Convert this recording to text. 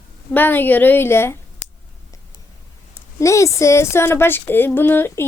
Bana göre öyle. Neyse, sonra bunu.